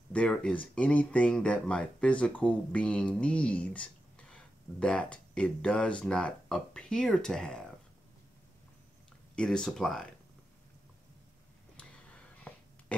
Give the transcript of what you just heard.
There is anything that my physical being needs that it does not appear to have, it is supplied.